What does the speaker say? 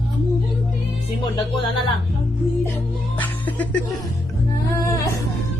Simon, dagko na na lang.